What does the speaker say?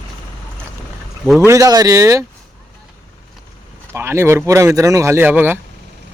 बुळबुळीचा काय रे? पाणी भरपूर आहे मित्रांनो खाली, हा बघा.